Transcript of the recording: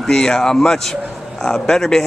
Be a much better behavior.